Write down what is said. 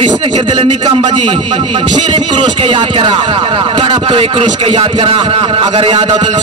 इसने कर दिले निकम बाजी, सिर्फ क्रूस के याद करा, तड़प तो एक क्रूस के याद करा। अगर याद आओ तो।